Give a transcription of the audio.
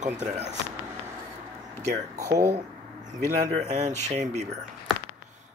Contreras, Gerrit Cole, Verlander, and Shane Bieber.